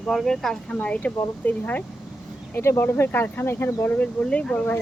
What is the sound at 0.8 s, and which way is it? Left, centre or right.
Speech, centre.